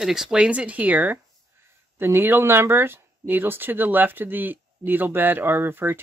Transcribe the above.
It explains it here. The needle numbers, needles to the left of the needle bed are referred